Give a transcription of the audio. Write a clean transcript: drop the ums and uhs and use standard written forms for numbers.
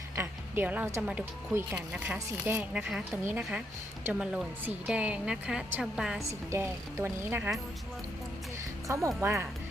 อ่ะเดี๋ยวเราจะมาดูคุยกันนะคะ สีแดงนะคะ ตัวนี้นะคะ Jo Malone สีแดงนะคะชบาสีแดงตัวนี้นะคะ เขาบอกว่า